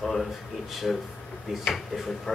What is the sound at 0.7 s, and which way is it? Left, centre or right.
Speech, centre.